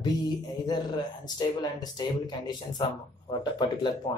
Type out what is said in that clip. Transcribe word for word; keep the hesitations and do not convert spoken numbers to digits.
Be either unstable and stable condition from a particular point.